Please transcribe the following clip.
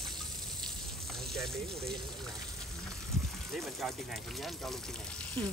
Anh cho em miếng luôn đi anh Ngọc. Nếu mình cho chân này thì nhớ anh cho luôn chân này.